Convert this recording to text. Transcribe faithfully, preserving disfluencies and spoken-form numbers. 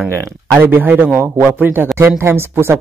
आरो बेहाय दङ हौवाफोरनि थाखाय ten times push-up.